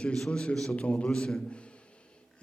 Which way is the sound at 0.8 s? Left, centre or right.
Left.